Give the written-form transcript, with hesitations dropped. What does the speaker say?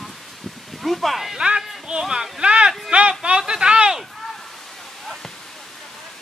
Super! Platz, Roman, Platz! Komm, baut es auf!